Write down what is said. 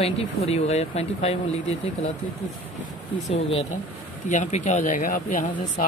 24 ही होगा या 25 हम लिख दिए थे, गलत से हो गया था। तो यहाँ पे क्या हो जाएगा, आप यहाँ से।